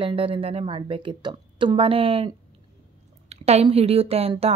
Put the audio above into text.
ಬ್ಲೆಂಡರಿಂದನೇ ಮಾಡಬೇಕಿತ್ತು. ತುಂಬಾ ಟೈಮ್ ಹಿಡಿಯುತ್ತೆ ಅಂತ.